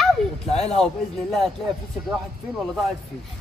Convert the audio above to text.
اطلعي لها وبإذن الله هتلاقي فلوسك راحت فين ولا ضاعت فين.